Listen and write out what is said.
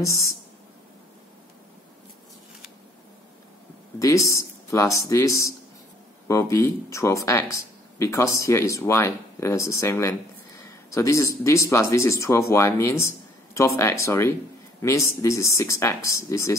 This plus this will be 12x, because here is y, that has the same length. So this plus this is 12y means 12x, sorry, means this is 6x. This is